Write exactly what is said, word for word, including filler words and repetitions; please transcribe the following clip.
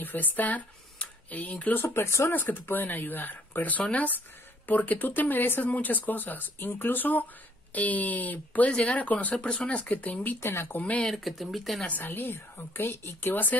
Manifestar, e incluso personas que te pueden ayudar, personas porque tú te mereces muchas cosas, incluso eh, puedes llegar a conocer personas que te inviten a comer, que te inviten a salir, ¿ok? Y que va a ser